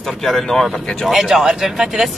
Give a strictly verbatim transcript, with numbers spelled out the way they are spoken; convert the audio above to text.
Storpiare il nome perché è Giorgia. È Giorgia, infatti adesso.